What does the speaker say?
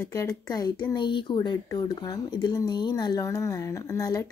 ഇടയ്ക്കിടയ്ക്കായിട്ട് നെയ്യ് കൂടെ ഇട്ട് കൊടുക്കണം. ഇതിൽ നെയ്യ് നല്ലോണം വേണം, എന്നാലേ.